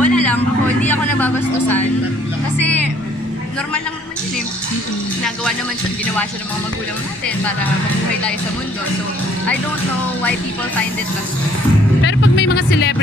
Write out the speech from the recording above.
Wala lang ako, hindi ako nababastusan. Kasi normal lang naman yun eh. Nagawa naman siya, ginawa siya ng mga magulang natin para mabuhay tayo sa mundo. So, I don't know why people find it bastos. Pero pag may mga celebrity